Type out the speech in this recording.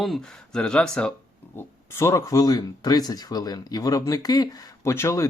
Заряджався 40 хвилин, 30 хвилин. І виробники почали.